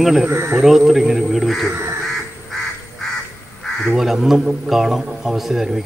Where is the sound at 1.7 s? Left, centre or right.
Right.